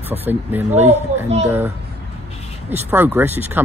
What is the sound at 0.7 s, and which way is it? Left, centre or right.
Speech, right.